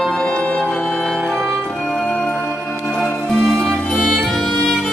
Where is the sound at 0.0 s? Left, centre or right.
Centre.